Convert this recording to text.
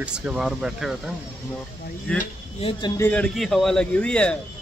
इसके बाहर बैठे हुए थे और ये चंडीगढ़ की हवा लगी हुई है।